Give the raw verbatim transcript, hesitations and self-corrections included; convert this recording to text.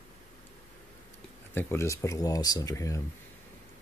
I think we'll just put a loss under him.